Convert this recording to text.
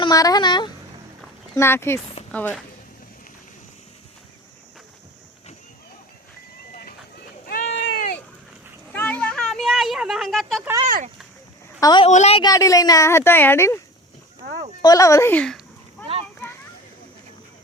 મારે હે ને નાખીશ હવે. હવે ઓલા ગાડી લઈને આયા હતા હેડીન ઓલા બધા.